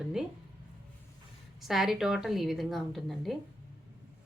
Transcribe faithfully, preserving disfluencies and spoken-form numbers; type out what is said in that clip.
ఉంది. శారీ టోటల్ ఈ విధంగా ఉంటుందండి.